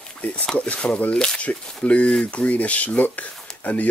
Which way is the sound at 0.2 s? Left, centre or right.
Left.